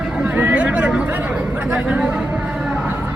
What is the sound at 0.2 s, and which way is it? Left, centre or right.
Chatter, right.